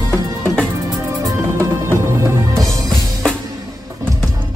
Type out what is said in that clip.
(no speech)